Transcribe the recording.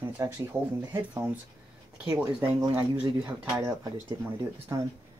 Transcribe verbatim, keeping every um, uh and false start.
And it's actually holding the headphones. The cable is dangling. I usually do have it tied up. I just didn't want to do it this time.